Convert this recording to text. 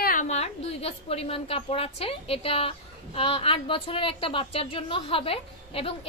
আমার 2 গজ পরিমাণ কাপড় আছে। এটা 8 বছরের একটা বাচ্চার জন্য হবে এবং।